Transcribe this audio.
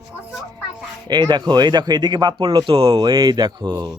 এই দেখো, এই দেখো, এদিকে বাদ পড়লো তো, এই দেখো।